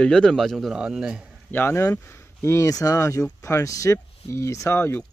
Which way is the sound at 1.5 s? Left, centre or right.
Left.